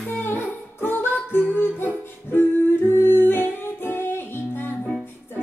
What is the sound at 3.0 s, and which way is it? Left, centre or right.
Humming, left.